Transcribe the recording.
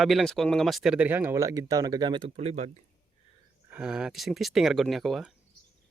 Sabi lang sa kuang mga master diri ha nga wala gid tawo nagagamit og polybag. Testing testing ra gud niya ako ha.